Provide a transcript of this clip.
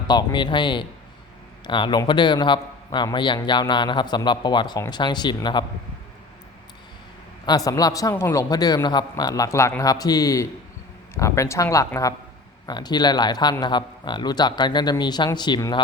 ตอกมีดให้ หลวงพ่อเดิมนะครับมาอย่างยาวนานนะครับสำหรับประวัติของช่างฉิมนะครับ สำหรับช่างของหลวงพ่อเดิมนะครับหลักๆนะครับที่ เป็นช่างหลักนะครับ ที่หลาย ๆ ท่านนะครับรู้จักกันก็จะมีช่างฉิมนะครับ